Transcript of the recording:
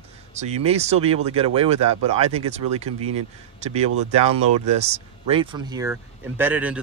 So you may still be able to get away with that, but I think it's really convenient to be able to download this right from here, embed it into